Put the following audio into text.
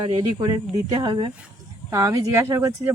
Ready করে দিতে হবে। তা আমি জিজ্ঞাসা করছি যে।